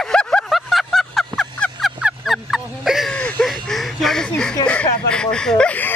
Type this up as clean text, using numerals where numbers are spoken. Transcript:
Oh, you saw him? You ever seen scared the crap out of Martha?